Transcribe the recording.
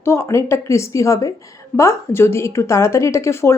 তো অনেকটা ক্রিস্পি হবে। বা যদি একটু তাড়াতাড়ি এটাকে ফোল্ড